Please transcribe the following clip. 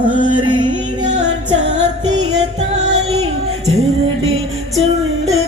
മാറിൽ ഞാൻ ചാർത്തിയ താലി ചരടിൽ ചുണ്ട്.